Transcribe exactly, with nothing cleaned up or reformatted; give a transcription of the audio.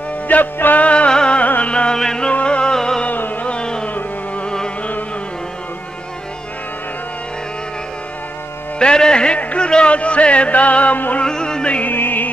जपाना मैनू तेरे हिक रोसे दा मुल नहीं।